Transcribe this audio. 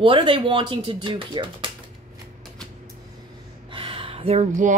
What are they wanting to do here? They're